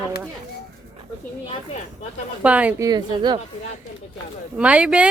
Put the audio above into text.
પાણી પીવે છે જો માઈ બેન.